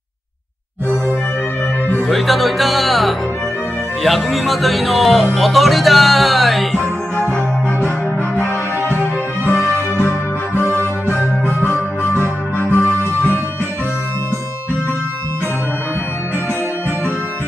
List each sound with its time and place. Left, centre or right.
2.0 s speech: centre
6.8 s music: left
8.4 s music: right
11.7 s music: left